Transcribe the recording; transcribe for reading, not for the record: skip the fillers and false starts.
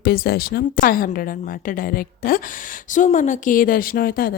Rupees దర్శనం, 500 అనమాట direct. So మనకి ఏ దర్శనం అయితే అది.